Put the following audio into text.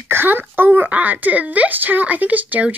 Come over onto this channel. I think it's JoJo.